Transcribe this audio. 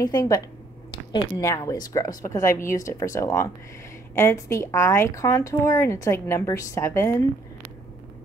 Anything, but it now is gross because I've used it for so long. And it's the eye contour, and it's like number 7.